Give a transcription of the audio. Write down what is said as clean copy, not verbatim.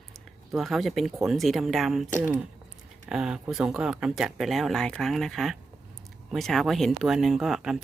ตัวเขาจะเป็นขนสีดำๆซึ่ง ครูสงก็กำจัดไปแล้วหลายครั้งนะคะ เมื่อเช้าก็เห็นตัวหนึ่งก็กำ